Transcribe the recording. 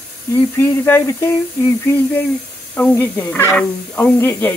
You pretty baby too? You pretty baby? I'm get that nose. I'm get that.